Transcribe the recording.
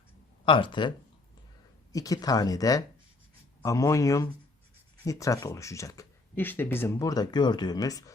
Artı 2 tane de amonyum nitrat oluşacak. İşte bizim burada gördüğümüz.